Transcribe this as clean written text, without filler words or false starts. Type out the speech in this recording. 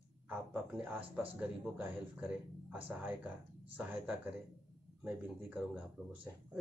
आप अपने आसपास गरीबों का हेल्प करें, असहाय का सहायता करें। मैं विनती करूंगा आप लोगों से।